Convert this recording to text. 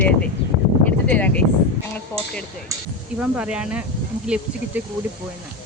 അതെ, എടുത്തിട്ട് വരാം ഗൈസ്. ഞങ്ങൾ ഫോട്ടോ എടുത്ത് കഴിഞ്ഞു. ഇവൻ പറയാണ് എനിക്ക് ലിപ്സ്റ്റിക് ഇട്ട് കൂടി പോയെന്ന്.